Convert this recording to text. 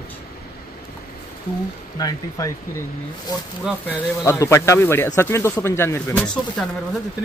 295 की रेंज में और पूरा फायदे वाला। और दुपट्टा भी बढ़िया, सच में 295 रुपए में। 295 रुपए से जितने।